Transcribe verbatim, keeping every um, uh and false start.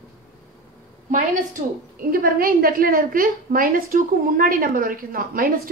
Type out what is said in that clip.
Minus two. இங்கே பாருங்க, இந்த இடத்துல என்ன இருக்கு? மைனஸ் டூக்கு முன்னாடி நம்பர் வரைக்கும் தான். மைனஸ்.